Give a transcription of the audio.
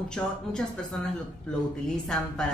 Muchas personas lo utilizan para